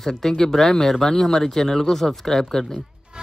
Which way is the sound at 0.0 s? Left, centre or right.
Centre.